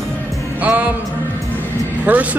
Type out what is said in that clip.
Personally,